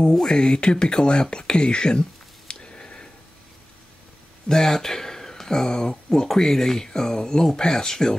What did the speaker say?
A typical application that will create a low pass filter.